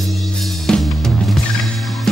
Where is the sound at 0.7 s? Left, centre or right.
Centre.